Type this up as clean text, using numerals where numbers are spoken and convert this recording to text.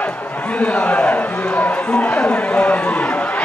Kirél